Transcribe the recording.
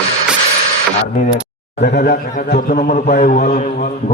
আর্মির। দেখা যাক 14 নম্বর পায়ে ওয়াল।